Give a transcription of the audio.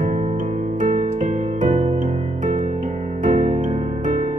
(no speech)